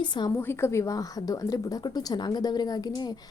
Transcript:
ಸಾಮೂಹಿಕ ವಿವಾಹದ್ದು ಅಂದರೆ ಬುಡಕಟ್ಟು ಜನಾಂಗದವರಿಗಾಗಿಯೇ.